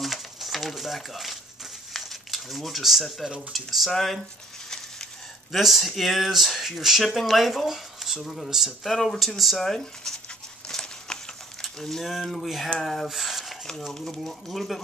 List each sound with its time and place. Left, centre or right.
0.0 s a sound: centre
2.0 s crumpling: centre
3.3 s speech: centre
5.5 s speech: centre
8.8 s speech: centre
10.7 s a sound: centre
11.6 s speech: centre
12.8 s a sound: centre
14.1 s speech: centre